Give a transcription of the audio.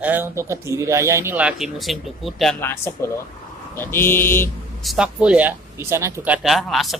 Untuk Kediri Raya ini lagi musim duku dan lasep loh. Jadi stok full ya. Di sana juga ada lasep.